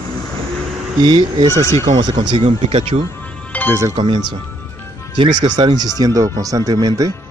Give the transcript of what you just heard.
Y es así como se consigue un Pikachu desde el comienzo. Tienes que estar insistiendo constantemente.